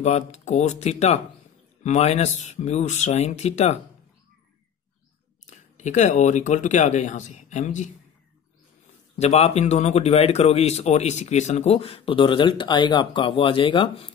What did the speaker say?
बाद cos theta minus mu sine theta, ठीक है, और इक्वल टू क्या आ गया यहां से mg। जब आप इन दोनों को डिवाइड करोगे इस और इस इक्वेशन को, तो दो रिजल्ट आएगा आपका, वो आ जाएगा।